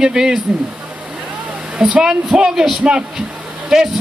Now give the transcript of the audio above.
Gewesen. Es war ein Vorgeschmack dessen,